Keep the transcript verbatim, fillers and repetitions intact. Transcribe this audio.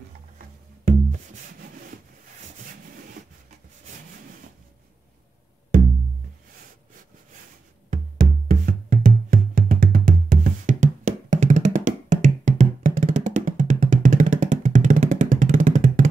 (no speech)